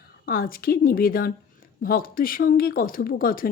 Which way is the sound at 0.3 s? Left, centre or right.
Left.